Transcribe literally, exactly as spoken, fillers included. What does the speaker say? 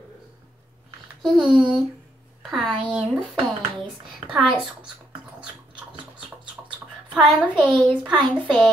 Hee hee. Pie in the face. Pie. Pie in the face. Pie in the face.